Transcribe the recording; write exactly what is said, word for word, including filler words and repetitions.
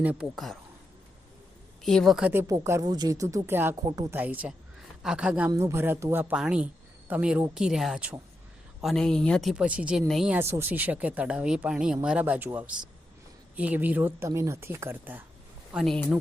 પોકારો. એ વખતે પોકારવું જોઈતું હતું કે આ ખોટું થાય છે, આખા ગામનું ભરાતું આ પાણી તમે રોકી રહ્યા છો અને અહીંયાથી પછી જે નહીં આ શોષી શકે તળાવ, એ પાણી અમારા બાજુ આવશે. એ વિરોધ તમે નથી કરતા અને એનું.